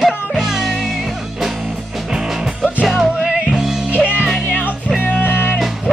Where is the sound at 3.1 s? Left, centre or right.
Right.